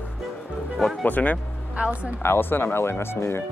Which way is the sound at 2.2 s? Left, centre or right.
Left.